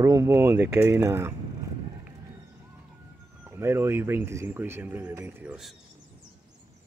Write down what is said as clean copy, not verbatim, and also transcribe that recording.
Rumbo donde Kevin a comer hoy 25 de diciembre de 2022.